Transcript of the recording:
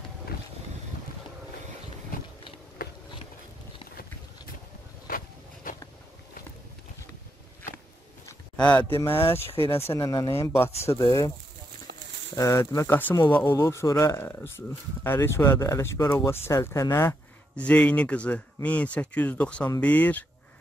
Hə, demək, Xeyrənsə nənənin bacısıdır. Demək, Qasımova olub, sonra əri soyadı Ələkbərova Səltənə Zeyni qızı 1891.